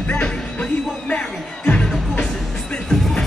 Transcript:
Barry, but he won't marry. Got an abortion, spent the